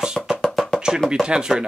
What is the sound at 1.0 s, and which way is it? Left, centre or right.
Speech, centre.